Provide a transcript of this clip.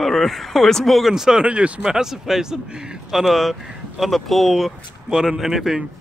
Alright, I was more concerned you smash the face on the pole more than anything.